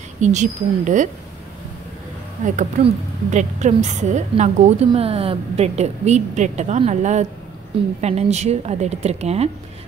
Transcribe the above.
இஞ்சி பூண்டு, அதுக்கப்புறம் ப்ரெட் க்ரம்ஸு. நான் கோதுமை ப்ரெட்டு, வீட் ப்ரெட்டை தான் நல்லா பெனஞ்சு அதை எடுத்திருக்கேன்.